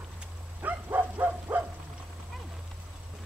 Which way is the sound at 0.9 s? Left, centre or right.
Right.